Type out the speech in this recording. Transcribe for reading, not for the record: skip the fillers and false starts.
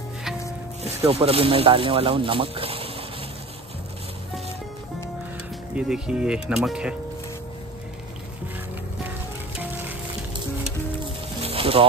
इसके ऊपर अभी मैं डालने वाला हूँ नमक। ये देखिए, ये नमक है। रॉ।